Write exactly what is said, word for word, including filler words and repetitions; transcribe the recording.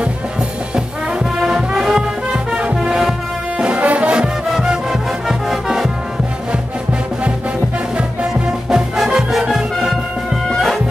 (no speech)